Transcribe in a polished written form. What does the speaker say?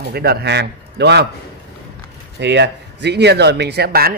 Một cái đợt hàng đúng không? Thì dĩ nhiên rồi, mình sẽ bán.